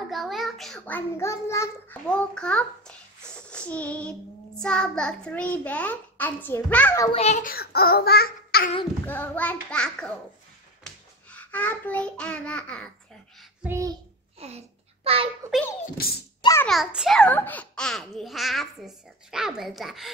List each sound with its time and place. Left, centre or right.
0.1 s a child's voice: centre
7.1 s a child's voice: left
9.0 s a child's voice: centre
13.4 s child singing: centre
14.4 s a child's voice: right
15.8 s a child's voice: left
16.3 s a sound: centre
16.6 s a child's voice: centre